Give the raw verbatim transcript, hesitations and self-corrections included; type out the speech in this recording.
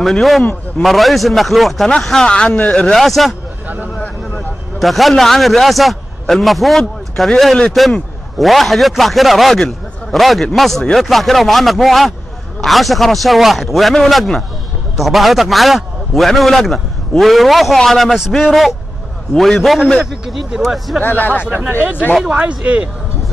من يوم ما الرئيس المخلوع تنحى عن الرئاسة، تخلى عن الرئاسة، المفروض كان إيه اللي يتم؟ واحد يطلع كده راجل راجل مصري يطلع كده ومعاه مجموعة عشرة خمستاشر واحد ويعملوا لجنة، تاخد بال حضرتك معايا؟ ويعملوا لجنة ويروحوا على ماسبيرو ويضم. خلينا في الجديد دلوقتي، سيبك من اللي حصل، إحنا إيه الجديد وعايز إيه؟